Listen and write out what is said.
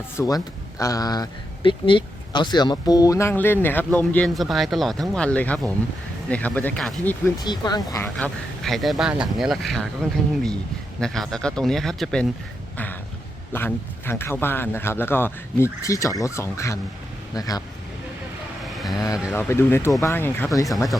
สวน ปิกนิก เอาเสื่อมาปูนั่งเล่นเนี่ยครับลมเย็นสบายตลอดทั้งวันเลยครับผมเนี่ยครับบรรยากาศที่นี่พื้นที่กว้างขวางครับใครได้บ้านหลังเนี้ยราคาก็ค่อนข้างดีนะครับ แล้วก็ตรงนี้ครับจะเป็น ลานทางเข้าบ้านนะครับ แล้วก็มีที่จอดรถ 2 คันนะครับ เดี๋ยวเราไปดูในตัวบ้านกันครับ ตอนนี้สามารถจอด